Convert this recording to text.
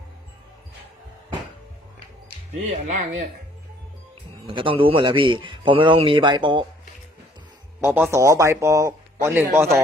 นี่อันล่างเนี่ย มันก็ต้องดูหมดแล้วพี่ ผมต้องมีใบปปสใบป1ป2